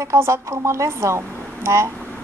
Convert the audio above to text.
Causado por uma lesão, né?